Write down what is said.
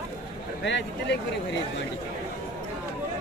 भैया तिथे एक बरी भरी.